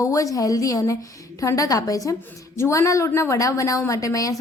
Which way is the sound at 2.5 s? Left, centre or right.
Left.